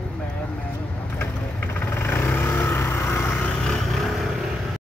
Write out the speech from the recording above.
Mềm mềm.